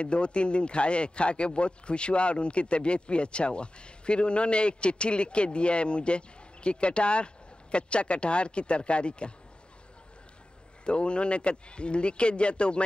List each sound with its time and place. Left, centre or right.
0.0 s a man's voice: left
10.9 s a man's voice: left